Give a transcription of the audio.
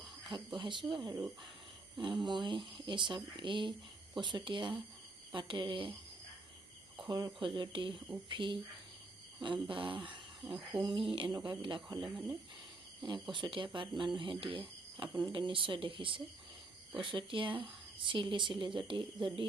আগবঢ়াইছোঁ। আৰু মই এই পচতীয়া পাতেৰে খৰ খজুৱতি, উফি বা সুমি এনেকুৱাবিলাক হ'লে মানে পচতীয়া পাত মানুহে দিয়ে, আপোনালোকে নিশ্চয় দেখিছে। পচতীয়া চিলি চিলি যদি।